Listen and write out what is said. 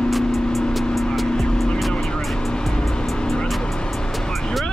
All right, let me know when you're ready. You ready? All right, you ready?